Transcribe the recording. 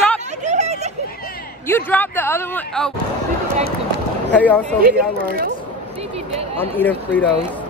You dropped the other one. Oh. Hey you all, so we at lunch. I'm eating Fritos.